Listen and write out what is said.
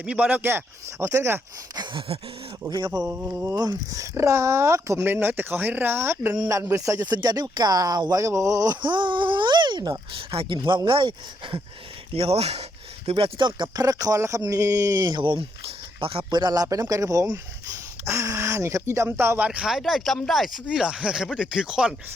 มีบอลแล้วแก เอาเส้นกัน โอเคครับผม รักผมน้อยๆแต่ขอให้รักนานๆเหมือนสายสัญญาได้กล่าวไว้ครับผมเฮ้ยเนาะหากินหัวไง นี่ครับผม ถึงเวลาที่ต้องกลับพระนครแล้วครับนี่ครับผม ปะครับเปิดอาลาไปน้ำกันครับผม นี่ครับอีดำตาหวานขายได้จำได้สักทีล่ะใครไม่จะถือค้อน